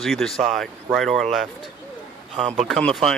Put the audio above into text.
Either side, right or left. But come to find